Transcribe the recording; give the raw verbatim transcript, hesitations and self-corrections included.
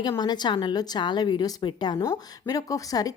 మన ఛానల్లో చాలా వీడియోస్ పెట్టాను, మీరు ఒక్కొక్కసారి.